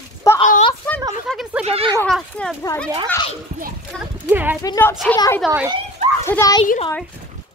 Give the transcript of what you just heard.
But I'll ask my mum if I can sleep over your house another time, yeah? Yeah. Yeah, but not today though. Today, you know.